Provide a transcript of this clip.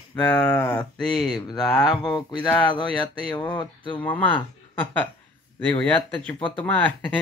No, sí, bravo, cuidado, ya te llevó tu mamá. Digo, ya te chupó tu madre.